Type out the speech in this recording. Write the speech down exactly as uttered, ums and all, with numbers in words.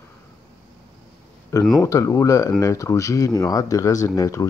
النقطة الأولى، النيتروجين. يعد غاز النيتروجين.